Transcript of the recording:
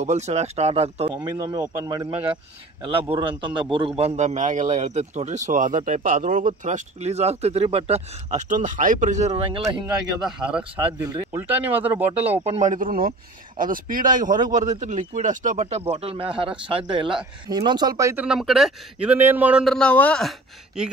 Bubbles ಹೇಳಕ್ಕೆ start ಆಗ್ತಾವೆ. ಒಮ್ಮಿಂದೊಮ್ಮೆ open ಮಾಡಿದ್ಮ್ಯಾಗ ಎಲ್ಲ ಬುರ್ರ ಅಂತಂದ ಬುರ್ಗ್ ಬಂದ ಮ್ಯಾಗೆಲ್ಲ ಹೇಳ್ತೈತಿ ನೋಡ್ರಿ. ಸೊ ಅದ ಟೈಪ್ ಅದ್ರೊಳಗೂ ಥ್ರಸ್ಟ್ ರಿಲೀಸ್ ಆಗ್ತೈತ್ರಿ, ಬಟ್ ಅಷ್ಟೊಂದು ಹೈ ಪ್ರೆಷರ್ ಇರಂಗಿಲ್ಲ. ಹಿಂಗಾಗಿ ಅದು ಹಾರಕ್ಕೆ ಸಾಧ್ಯ ಇಲ್ರಿ. ಉಲ್ಟಾ ನೀವು ಅದ್ರ ಬಾಟಲ್ ಓಪನ್ ಮಾಡಿದ್ರು ಅದು ಸ್ಪೀಡಾಗಿ ಹೊರಗೆ ಬರ್ತೈತ್ರಿ ಲಿಕ್ವಿಡ್ ಅಷ್ಟೇ, ಬಟ್ ಬಾಟಲ್ ಮ್ಯಾಗ ಹಾರಕ್ಕೆ ಸಾಧ್ಯ ಇಲ್ಲ. ಇನ್ನೊಂದು ಸ್ವಲ್ಪ ಐತ್ರಿ ನಮ್ಮ ಕಡೆ. ಇದನ್ನ ಏನು ಮಾಡೋಣ್ರಿ ನಾವು ಈಗ.